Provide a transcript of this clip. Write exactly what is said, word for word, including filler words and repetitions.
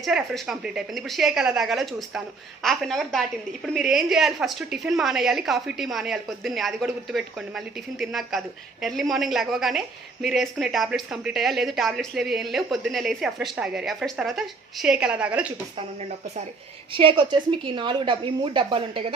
Afresh complete అయిపోయింది. ఇప్పుడు షేక్ ఎలా తాగాలో చూస్తాను. Half an hour దాటింది. ఇప్పుడు మీరు ఏం చేయాలి? ఫస్ట్ టిఫిన్ మానేయాలి, కాఫీ టీ మానేయాలి పొద్దున్నే. అది కూడా గుర్తుపెట్టుకోండి. మళ్ళీ టిఫిన్ తిన్నాక కాదు, ఎర్లీ మార్నింగ్ లెగవగానే మీరు వేసుకునే టాబ్లెట్స్ కంప్లీట్ అయ్యా లేదు, టాబ్లెట్స్ లేవు, ఏం లేవు, పొద్దున్నే లేసి అఫ్రెష్ తాగారు. అఫ్రెష్ తర్వాత షేక్ ఎలా తాగాలో చూపిస్తాను ఉండండి ఒక్కసారి. షేక్ వచ్చేసి మీకు ఈ నాలుగు డబ్బ ఈ మూడు డబ్బాలు ఉంటాయి కదా.